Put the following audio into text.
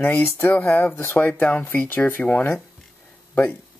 Now you still have the swipe down feature if you want it, but